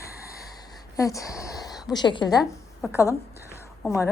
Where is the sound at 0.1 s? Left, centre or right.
Left.